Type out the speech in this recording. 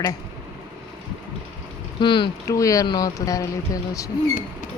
આપણે 2 યરનો હતો ત્યારે લીધેલો છે.